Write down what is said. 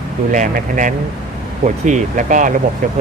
ดูแล maintenance หัวฉีด แล้วก็ระบบเชื้อเพลิง